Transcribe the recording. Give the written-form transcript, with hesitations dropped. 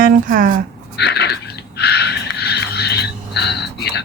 นค่ะ นี่แหละ